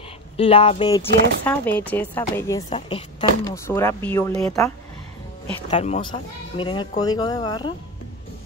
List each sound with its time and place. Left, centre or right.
0.4 s speech: centre
1.4 s a woman's voice: centre
5.7 s a woman's voice: left